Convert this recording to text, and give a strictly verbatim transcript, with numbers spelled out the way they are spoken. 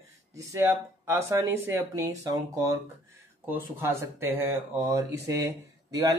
जिससे आप आसानी से अपनी साउंड कॉर्क को सुखा सकते हैं और इसे दिवाली।